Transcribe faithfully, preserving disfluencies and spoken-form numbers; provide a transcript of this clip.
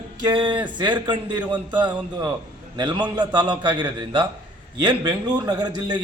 ಕ್ಕೆ ಸೇರ್ಕೊಂಡಿರುವಂಥ ಒಂದು ನೆಲಮಂಗಲ ತಾಲೂಕಾಗಿರೋದ್ರಿಂದ ಏನು ಬೆಂಗಳೂರು ನಗರ ಜಿಲ್ಲೆಗೆ.